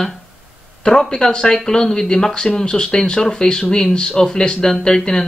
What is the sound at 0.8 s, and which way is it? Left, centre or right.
Speech, centre.